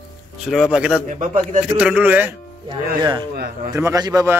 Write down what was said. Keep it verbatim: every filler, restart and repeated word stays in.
Sudah Bapak, kita Ya, Bapak kita, kita turun dulu ya. Ya. Ya. Terima kasih Bapak.